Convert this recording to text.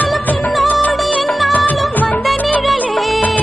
என்னோடு என்னாலும் வந்த நிழலே.